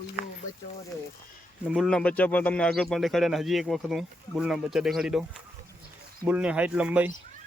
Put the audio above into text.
અને બુલના બચ્ચા પણ તમને આગળ પણ દેખાડ્યા અને હજી એક વખત હું બુલના બચ્ચા દેખાડી દઉં. બુલની હાઇટ, લંબાઈ.